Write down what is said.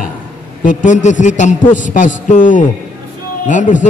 To 23 Tampus, pass to number